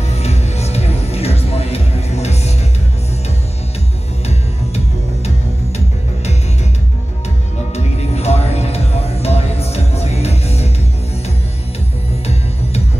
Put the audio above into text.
Skin pierce my ears. The bleeding heart, my insanity.